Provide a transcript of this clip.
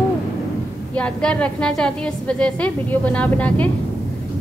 यादगार रखना चाहती हूँ, इस वजह से वीडियो बना बना के।